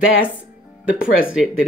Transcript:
That's the president that